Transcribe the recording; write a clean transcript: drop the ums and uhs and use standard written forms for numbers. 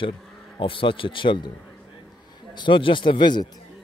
Of such a children. It's not just a visit.